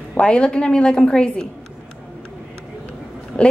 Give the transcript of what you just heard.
Why are you looking at me like I'm crazy?